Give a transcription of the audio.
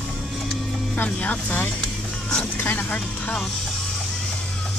From the outside. Oh, it's kind of hard to tell.